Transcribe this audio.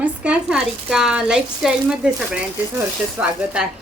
नमस्कार, सारिका लाईफस्टाईलमध्ये सगळ्यांचे सहर्ष स्वागत आहे.